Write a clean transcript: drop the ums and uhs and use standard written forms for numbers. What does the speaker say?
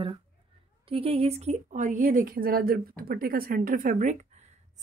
ठीक है, ये इसकी। और ये देखें ज़रा दुपट्टे का सेंटर फैब्रिक।